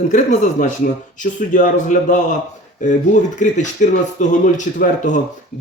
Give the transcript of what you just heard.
Конкретно зазначено, що суддя розглядала, було відкрите 14.04.